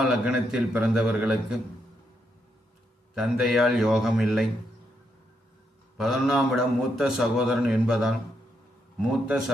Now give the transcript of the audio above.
லக்னத்தில் பிறந்தவர்களுக்கு தந்தையால் யோகம் இல்லை. 11ஆம் இடம் மூத்த சகோதரன் என்பதால் மூத்த